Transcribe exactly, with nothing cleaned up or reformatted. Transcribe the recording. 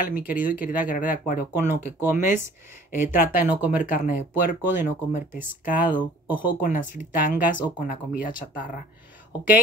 Mi querido y querida guerrera de Acuario, con lo que comes, eh, trata de no comer carne de puerco, de no comer pescado. Ojo con las fritangas o con la comida chatarra, ¿ok?